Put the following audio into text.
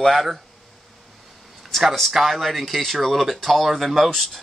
Ladder. It's got a skylight in case you're a little bit taller than most.